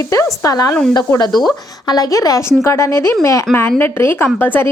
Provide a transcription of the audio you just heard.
స్థలాలు ఉండకూడదు. అలాగే రేషన్ కార్డ్ అనేది మ్యాండేటరీ, కంపల్సరీ.